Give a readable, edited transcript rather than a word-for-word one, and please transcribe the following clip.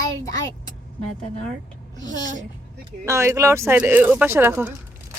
Art. Math and art. না, এগুলো ওর side, ওই পাশে রাখো।